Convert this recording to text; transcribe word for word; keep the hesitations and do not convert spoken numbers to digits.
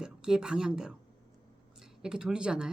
귀의 방향대로 이렇게 돌리잖아요.